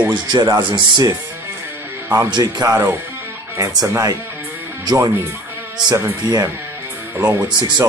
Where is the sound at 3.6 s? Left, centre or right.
Right.